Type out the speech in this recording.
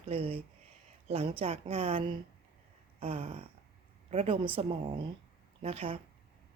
เลย หลังจากงาน ระดมสมองนะคะ